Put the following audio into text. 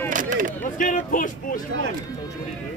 Let's get a push, boys. Come on.